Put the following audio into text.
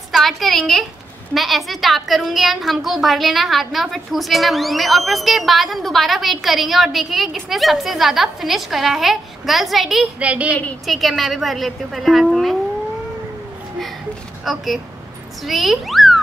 Start करेंगे। मैं ऐसे टैप करूंगी एंड हमको भर लेना है हाथ में और फिर ठूस लेना है मुंह में, और फिर उसके बाद हम दोबारा वेट करेंगे और देखेंगे किसने सबसे ज्यादा फिनिश करा है। Girls ready? Ready. ठीक है, मैं भी भर लेती हूँ पहले हाथ में। ओके, 3।